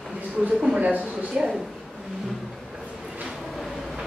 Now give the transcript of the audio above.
El discurso como lazo social.